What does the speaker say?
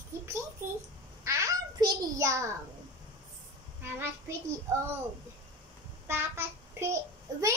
Peasy. I'm pretty young. Mama's pretty old. Papa's pretty.